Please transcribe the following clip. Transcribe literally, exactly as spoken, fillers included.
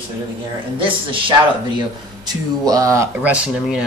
Here, and this is a shout-out video to uh, Wrestling Arena.